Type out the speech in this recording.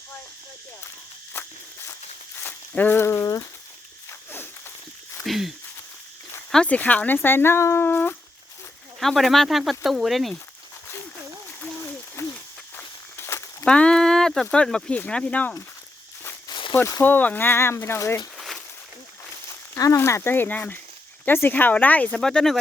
เออ เฮาสิเข้าในไสน้อ เฮาบ่ได้มาทางประตูเด้นี่ ป้าด ต้นบักพริกนะพี่น้อง โพดโพว่างามพี่น้องเอ้ย อ้าว น้องนาดเจ้าเห็นยังนะ เจ้าสิเข้าได้สะบ่ เจ้านึกว่า